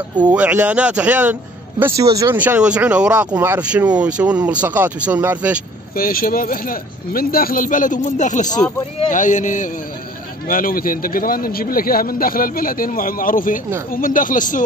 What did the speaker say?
واعلانات أحيانا بس يوزعون مشان يوزعون أوراق وما اعرف شنو، ويسوون ملصقات ويسوون ما اعرف ايش. فيا شباب احنا من داخل البلد ومن داخل السوق، هاي يعني معلومتين انت قدران نجيب لك إياها من داخل البلد، يعني معروفين. نعم. ومن داخل السوق.